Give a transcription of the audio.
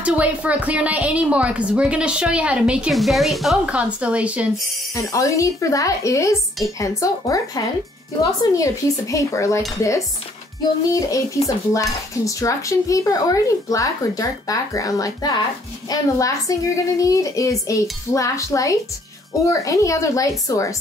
To wait for a clear night anymore because we're gonna show you how to make your very own constellation. And all you need for that is a pencil or a pen. You'll also need a piece of paper like this. You'll need a piece of black construction paper or any black or dark background like that. And the last thing you're gonna need is a flashlight or any other light source.